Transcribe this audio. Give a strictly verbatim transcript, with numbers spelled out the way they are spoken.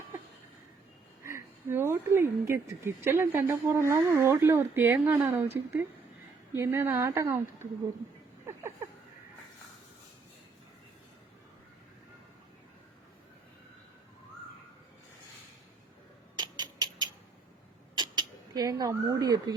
ரோட்டில் இங்கே கிச்சனில் சண்டை போடுற இல்லாமல் ரோட்டில் ஒரு தேங்காய் நாரை வச்சுக்கிட்டு என்னென்ன ஆட்டம் காமிச்சிட்டு போகிறோம். தேங்காய் மூடி தூக்கி.